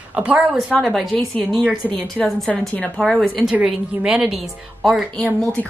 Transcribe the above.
Apparo was founded by JC in New York City in 2017. Apparo is integrating humanities, art, and multicultural.